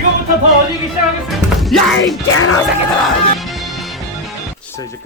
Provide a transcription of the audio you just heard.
지금부터 더 올리기 시작하겠습니다. 야이 개놈 새끼들아! 진짜 이제.